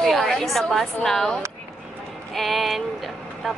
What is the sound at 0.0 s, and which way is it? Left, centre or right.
A woman's voice, centre.